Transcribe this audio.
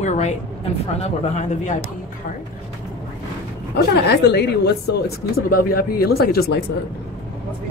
We're right in front of or behind the VIP cart. I was trying to ask the lady what's so exclusive about VIP. It looks like it just lights up.